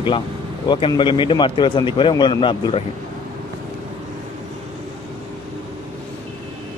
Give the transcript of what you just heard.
Okay நண்பர்களை, மீண்டும் அடுத்த சந்திக்கும் வரை உங்கள் நண்பன் அப்துல் ரஹீம்.